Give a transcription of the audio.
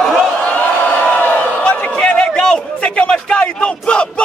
Pode que é legal, você quer mais K, então pam, pam.